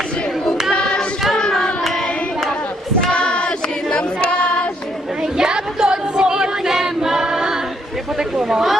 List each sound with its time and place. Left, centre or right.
0.7 s choir: left
3.2 s choir: left
5.4 s choir: centre
8.4 s a woman's voice: centre